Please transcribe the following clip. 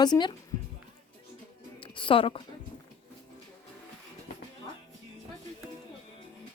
Розмір 40.